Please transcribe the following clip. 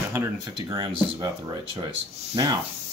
150 grams is about the right choice. Now,